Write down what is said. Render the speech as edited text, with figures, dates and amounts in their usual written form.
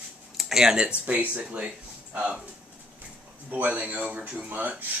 And it's basically boiling over too much.